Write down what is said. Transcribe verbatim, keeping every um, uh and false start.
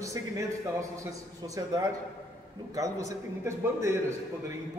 Segmentos da nossa sociedade. No caso, você tem muitas bandeiras que poderiam